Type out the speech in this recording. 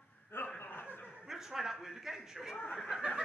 We'll try that word again, shall we?